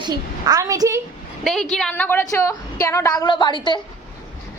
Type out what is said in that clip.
আর মিঠি, দেখি কি রান্না করেছো, কেন ডাকলো বাড়িতে।